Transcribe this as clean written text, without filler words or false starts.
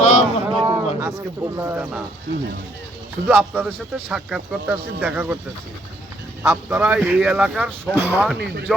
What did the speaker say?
আজকে বক্তৃতা না, শুধু আপনাদের সাথে সাক্ষাৎ করতে আসছি, দেখা করতে আসছি। আপনারা এই এলাকার সম্মান, ইজ্জত।